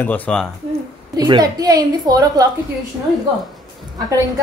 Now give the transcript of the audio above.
కోసమా? 3:30 అయింది, 4 o'clock tuition. ఇదిగో అక్కడ ఇంకా.